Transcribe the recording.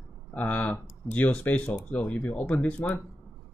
Geospatial. So if you open this one,